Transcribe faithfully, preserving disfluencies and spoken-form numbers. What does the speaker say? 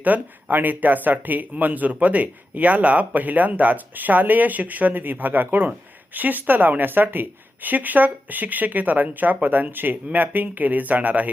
वेतन आणि त्यासाठी मंजूर पदे याला पहिल्यांदाच शालेय शिक्षण विभागाकडून शिस्त लावण्यासाठी शिक्षक शिक्षकेतरांच्या पदांचे मॅपिंग केले जाणार आहे.